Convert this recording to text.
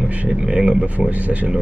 Oh shit, mi hang up before she seh she love.